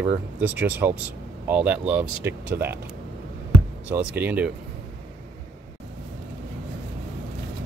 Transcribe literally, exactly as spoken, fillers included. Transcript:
This just helps all that love stick to that. So let's get into it.